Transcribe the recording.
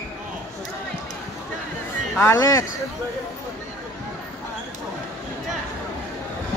Alex.